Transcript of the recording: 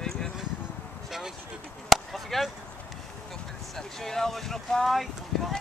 Sounds. Off you go. Make sure your elbows are up high.